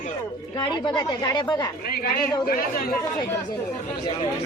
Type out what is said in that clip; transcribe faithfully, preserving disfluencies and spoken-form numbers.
गाडी बघा, त्या गाड्या बघा, गाड्या जाऊ दे, मोटरसायकल गेली.